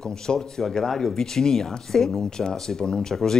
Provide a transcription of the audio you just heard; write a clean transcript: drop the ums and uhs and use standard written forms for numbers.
Consorzio Agrario Vicinia, si pronuncia così.